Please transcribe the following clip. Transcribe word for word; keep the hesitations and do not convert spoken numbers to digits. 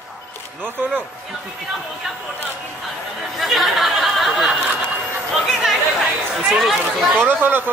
No solo. Solo solo solo solo solo.